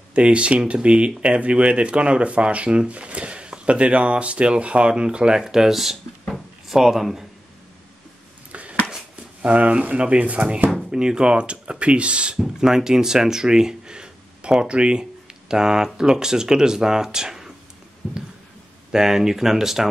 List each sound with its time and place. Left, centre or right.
0.1 s speech: right
5.4 s speech: centre
8.5 s a sound: right
9.4 s speech: right
10.9 s speech: centre
12.4 s speech: centre
18.9 s speech: centre